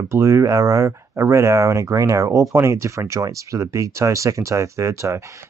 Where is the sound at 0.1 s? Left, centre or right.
Right.